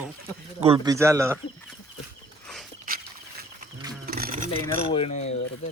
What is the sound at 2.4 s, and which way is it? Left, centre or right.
Walk, centre.